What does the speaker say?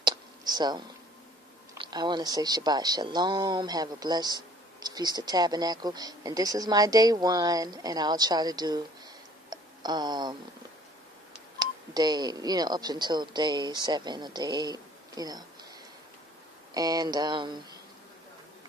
So I want to say Shabbat Shalom. Have a blessed Feast of Tabernacle. And this is my day one, and I'll try to do day, up until day 7 or day 8, you know. And